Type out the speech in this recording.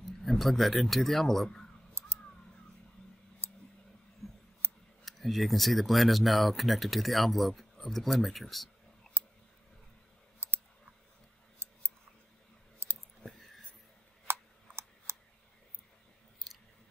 And plug that into the envelope. As you can see, the blend is now connected to the envelope of the blend matrix.